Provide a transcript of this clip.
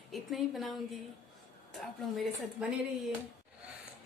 इतना ही बनाऊंगी, तो आप लोग मेरे साथ बने रहिए।